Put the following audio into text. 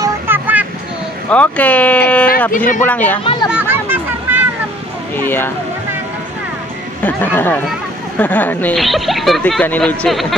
Oke, habis ini pulang ya. Iya. Nih bertiga nih lucu.